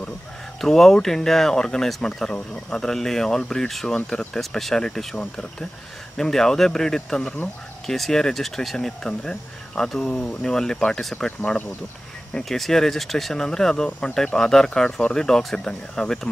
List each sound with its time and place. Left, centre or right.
0.6 s speech: centre
4.4 s speech: centre
12.4 s speech: centre